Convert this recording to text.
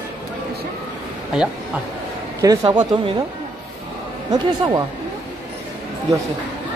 Allá. Ah. ¿Quieres agua tú, mi vida? ¿No quieres agua? Yo sí.